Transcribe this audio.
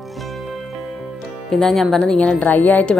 പിന്നെ ഞാൻ പറഞ്ഞത് ഇങ്ങനെ ഡ്രൈ ആയിട്ട്.